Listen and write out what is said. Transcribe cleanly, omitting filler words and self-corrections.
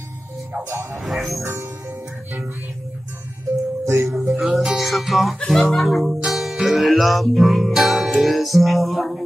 Tình ơi sao có câu đời lắm về sau.